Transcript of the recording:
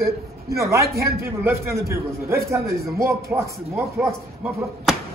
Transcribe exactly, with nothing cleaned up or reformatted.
You know, right hand people, left hand people. So left hand is more flux, more flux, more flux.